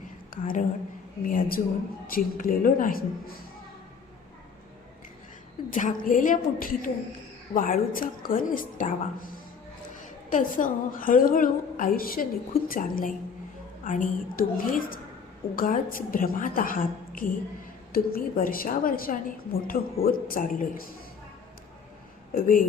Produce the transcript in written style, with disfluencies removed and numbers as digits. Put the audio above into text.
कारण मी अजून जिंकलेलो नाही. झाकलेल्या मुठीतून वाळूचा कण निसटावा तसं हळूहळू आयुष्य निघून चाललंय आणि तुम्हीच उगाच भ्रमात आहात की तुम्ही वर्षावर्षाने मोठं होत चाललोय. वेळ.